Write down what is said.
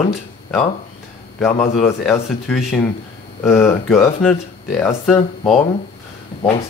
Ja, wir haben also das erste Türchen geöffnet, der erste Morgen. Morgens.